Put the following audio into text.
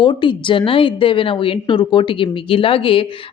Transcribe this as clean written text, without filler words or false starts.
ಕೋಟಿ ಜನ ಇದ್ದೇವೆ ನಾವು, 800 ಕೋಟಿಗೆ ಮಿಗಿಲಾಗಿ.